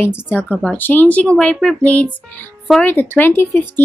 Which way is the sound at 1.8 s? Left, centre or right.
Left.